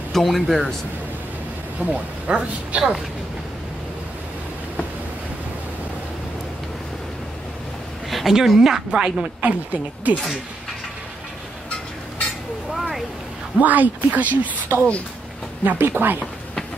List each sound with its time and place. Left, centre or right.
0.1 s speech: centre
1.9 s speech: right
8.1 s a woman's voice: centre
9.2 s speech: right
12.7 s a sound: centre
13.6 s speech: right
14.7 s speech: right
15.6 s speech: right